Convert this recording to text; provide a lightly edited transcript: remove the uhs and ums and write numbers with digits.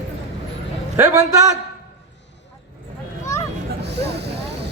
हे म्हणतात.